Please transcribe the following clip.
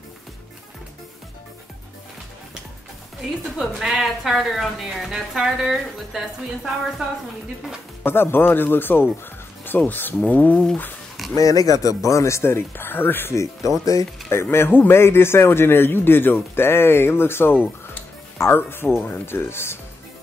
They used to put mad tartar on there, and that tartar with that sweet and sour sauce when you dip it. That bun just looks so smooth. Man, they got the bun aesthetic perfect, don't they? Like, man, who made this sandwich in there? You did your thing. It looks so artful and just.